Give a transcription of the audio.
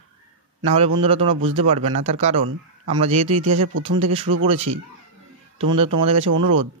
না হলে বন্ধুরা তোমরা বুঝতে পারবে না। তার কারণ আমরা যেহেতু ইতিহাসের প্রথম থেকে শুরু করেছি, তো বন্ধুরা তোমাদের কাছে অনুরোধ।